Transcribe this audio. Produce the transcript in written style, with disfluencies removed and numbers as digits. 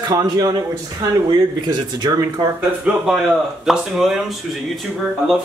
Kanji on it, which is kind of weird because it's a German car. That's built by Dustin Williams, who's a YouTuber. I love